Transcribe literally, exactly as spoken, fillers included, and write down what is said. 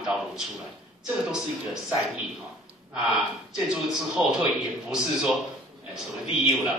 道路出来，这个都是一个善意哈。那建筑之后退也不是说，呃，什么利诱了。